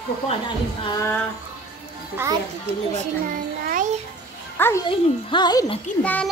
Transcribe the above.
Kukuha na alin, ah. Ate ko si nanay. Ay, ay, hain na kini.